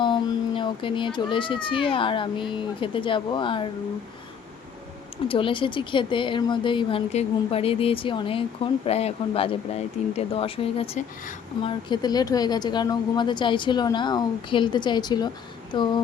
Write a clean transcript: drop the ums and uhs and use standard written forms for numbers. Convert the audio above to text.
ওকে নিয়ে চলে এসেছি আর আমি খেতে যাব। আর চলে এসেছি খেতে। এর মধ্যে ইভানকে ঘুম পাড়িয়ে দিয়েছি অনেকক্ষণ, প্রায় এখন বাজে প্রায় 3:10 হয়ে গেছে। আমার খেতে লেট হয়ে গেছে, কারণ ও ঘুমাতে চাইছিল না, ও খেলতে চাইছিল। তো।